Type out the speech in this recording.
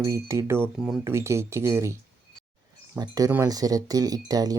വീഴ്ത്തി ഡോർട്ട്മുണ്ട് വിജയിച്ച് കയറി. മറ്റൊരു മത്സരത്തിൽ ഇറ്റാലിയൻ.